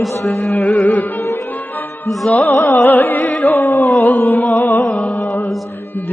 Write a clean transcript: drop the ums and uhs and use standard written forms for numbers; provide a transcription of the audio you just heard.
Zail olmaz.